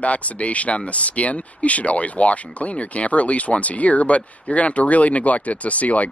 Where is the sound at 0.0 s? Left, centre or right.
Left.